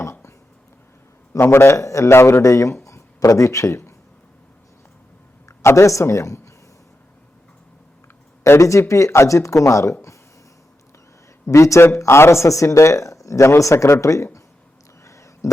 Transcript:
നമ്മുടെ എല്ലാവരുടെയും പ്രതീക്ഷയും. അതേസമയം ADGP Ajith Kumar RSSന്റെ general secretary.